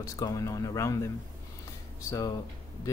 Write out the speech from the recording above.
What's going on around them. So.